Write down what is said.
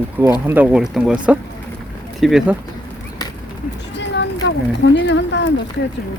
그거 한다고 그랬던 거였어? TV에서? 네. 추진한다고 건의는 한다는데 어떻게 할지.